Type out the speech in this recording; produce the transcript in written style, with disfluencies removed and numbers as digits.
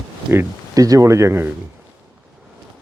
ഇട്ടിച്ച് പൊളിക്കങ്ങ്.